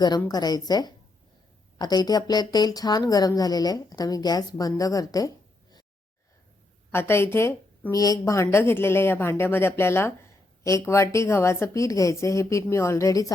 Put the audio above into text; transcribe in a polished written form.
गरम करायचं आहे. आता इथे आपले तेल छान गरम झालेलं आहे. आता मी गॅस बंद करते. आता इथे मी एक भांडं घेतलेलं आहे. या भांड्यामध्ये आपल्याला एक वाटी गव्हाचं पीठ घ्यायचं. हे पीठ मी ऑलरेडी